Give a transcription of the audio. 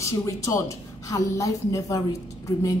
She returned. Her life never remained.